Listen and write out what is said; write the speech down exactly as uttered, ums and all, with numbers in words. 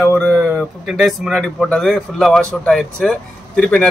ஒரு fifteen days முன்னாடி போட்டது ஃபுல்லாக வாஷ் அவுட் ஆயிடுச்சு. திருப்பி.